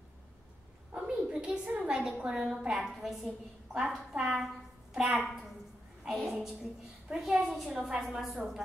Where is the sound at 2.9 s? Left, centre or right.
Centre.